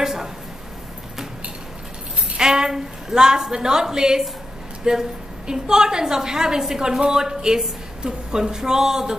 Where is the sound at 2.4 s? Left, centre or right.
Right.